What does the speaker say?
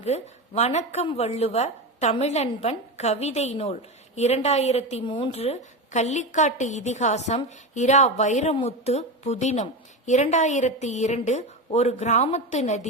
வணக்கம் வள்ளுவ தமிழன்பன் கவிதை நூல். 2003 கள்ளிக்காட்டு இதிகாசம் இரா வைரமுத்து புதினம். 2002 ஒரு கிராமத்து நதி.